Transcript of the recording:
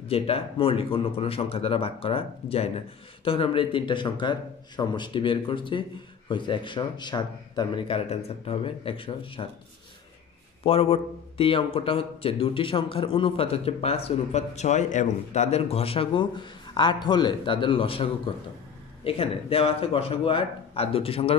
যেটা মৌলিক, অন্য কোনো সংখ্যা দ্বারা ভাগ করা যায় না। তখন আমরা এই তিনটা সংখ্যার সমষ্টি বের করছি, হয়েছে 107, তার মানে কারেক্ট অ্যান্সারটা হবে 107। পরবর্তী অঙ্কটা হচ্ছে দুটি সংখ্যার অনুপাত হচ্ছে 5:6 এবং তাদের গসাগু 8 হলে তাদের লসাগু কত? এখানে দেওয়া আছে গসাগু 8 আর দুটি সংখ্যার